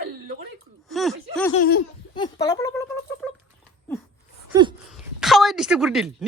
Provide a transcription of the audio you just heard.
পালা পালা পালা পালা পালা। খাৱাই ডিষ্টাৰ্ব কৰি দিল।